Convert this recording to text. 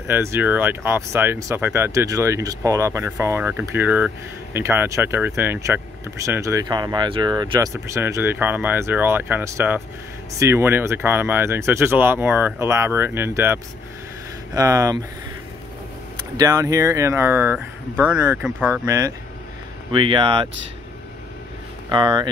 As you're like off-site and stuff like that, digitally, you can just pull it up on your phone or computer and kind of check everything, check the percentage of the economizer or adjust the percentage of the economizer, all that kind of stuff, see when it was economizing. So it's just a lot more elaborate and in-depth. Down here in our burner compartment, we got our